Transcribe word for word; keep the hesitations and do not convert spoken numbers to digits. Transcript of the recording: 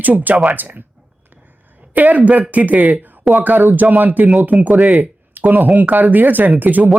চুপচাপ আছেন। এর প্রেক্ষিতে ওয়াকারুজ্জামান কি নতুন করে কোনো হুঙ্কার দিয়েছেন? কিছু?